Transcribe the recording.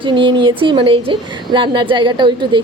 নিয়ে নিয়েছি, মানে এই যে রান্নার জায়গাটাও একটু।